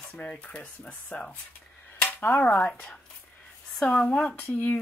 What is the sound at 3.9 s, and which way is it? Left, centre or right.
Speech, centre.